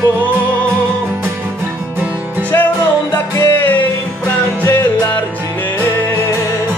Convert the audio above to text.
Oh, c'è un'onda che infrange l'argine.